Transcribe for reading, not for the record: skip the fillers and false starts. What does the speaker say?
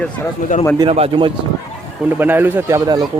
સરસ મજાનું મંદિરના બાજુમાં જ કુંડ બનાવેલું છે, ત્યાં બધા લોકો.